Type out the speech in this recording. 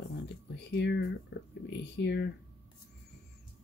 I want to go here or maybe here.